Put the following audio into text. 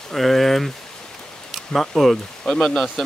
מה עוד? עוד מעט נעשה.